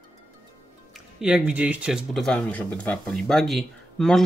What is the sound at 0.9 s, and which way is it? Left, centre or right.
Speech, centre.